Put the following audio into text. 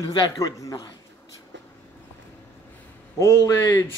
That good night. Old age.